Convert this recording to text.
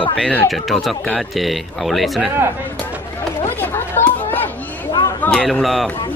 Bé nè, trở trâu cho cá chè ẩu lệ xem nè. Dê lông lo.